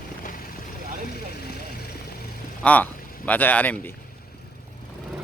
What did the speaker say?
R&B가 있네. 아, 맞아요. R&B.